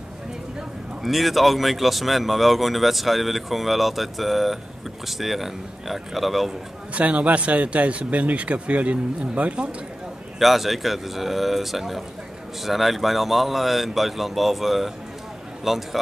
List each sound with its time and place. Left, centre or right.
1.0 s speech: centre
6.9 s speech: right
10.4 s speech: centre